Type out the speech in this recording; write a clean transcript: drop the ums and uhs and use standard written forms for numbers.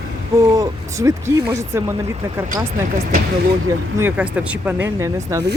По швидкій, може, це монолітна каркасна якась технологія, ну якась там чи панельна, я не знаю. Ну,